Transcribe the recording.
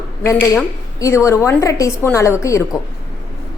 வெந்தயம் இது ஒரு 1.5 டீஸ்பூன் அளவுக்கு இருக்கும்.